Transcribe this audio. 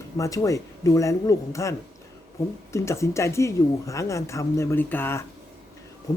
มาช่วยดูแลลูกๆของท่าน ผมจึงตัดสินใจที่อยู่หางานทำในอเมริกา ผม